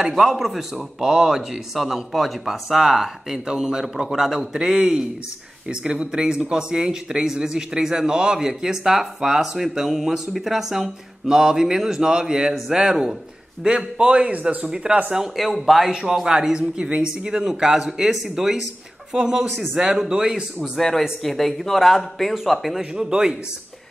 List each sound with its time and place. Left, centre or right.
0.0 s a man's voice: centre; by 14.7 s right
14.7 s speech: centre
15.3 s speech: centre
19.8 s speech: centre
20.7 s a man's voice: centre
22.9 s speech: centre